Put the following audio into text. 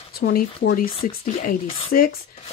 20, 40, 60, 86.